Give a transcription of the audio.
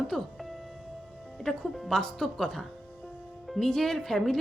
তো এটা খুব বাস্তব কথা। নিজের ফ্যামিলি।